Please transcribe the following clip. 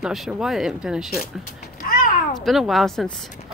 Not sure why they didn't finish it. It's been a while since